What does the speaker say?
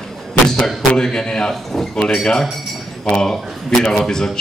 Tisztelt kollégiák, kollégák, a Bírálóbizottság.